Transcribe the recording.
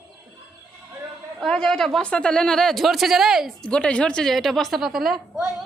ওই যে ওইটা বস্তাতে লে না রে, ঝরছে যে রে, গোটে ঝরছে যে, এটা বস্তাটাতে লে।